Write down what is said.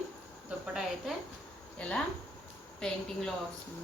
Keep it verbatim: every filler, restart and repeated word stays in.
దుప్పటా అయితే ఇలా పెయింటింగ్లో వస్తుంది.